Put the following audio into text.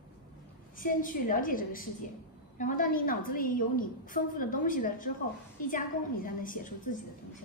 先去了解这个世界，然后当你脑子里有你丰富的东西了之后，一加工，你才能写出自己的东西。